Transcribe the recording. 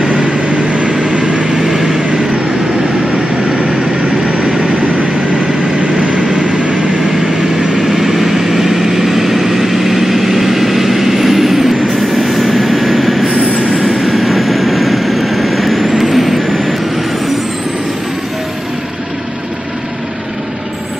(no speech)